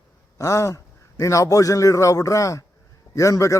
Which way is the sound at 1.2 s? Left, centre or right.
Left.